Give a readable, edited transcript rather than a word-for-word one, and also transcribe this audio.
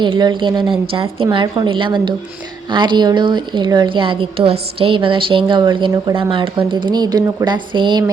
ಎಳ್ಳೋಳ್ಗೆನೂ ನಾನು ಜಾಸ್ತಿ ಮಾಡ್ಕೊಂಡಿಲ್ಲ, ಒಂದು 6-7 ಎಳ್ಳೋಳ್ಗೆ ಆಗಿತ್ತು ಅಷ್ಟೇ. ಇವಾಗ ಶೇಂಗಾ ಹೋಳ್ಗೆನೂ ಕೂಡ ಮಾಡ್ಕೊತಿದ್ದೀನಿ. ಇದನ್ನು ಕೂಡ ಸೇಮ್.